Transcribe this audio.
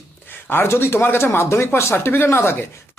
আর যদি তোমার কাছে মাধ্যমিক পাস সার্টিফিকেট না থাকে,